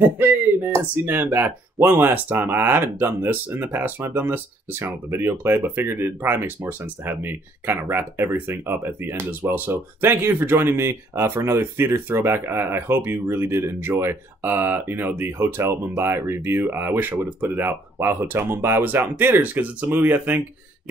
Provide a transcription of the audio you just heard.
Hey man, CMan back one last time. I haven't done this in the past when I've done this, just kind of let the video play, but figured it probably makes more sense to have me kind of wrap everything up at the end as well. So thank you for joining me for another theater throwback. I hope you really did enjoy, you know, the Hotel Mumbai review. I wish I would have put it out while Hotel Mumbai was out in theaters, because it's a movie I think,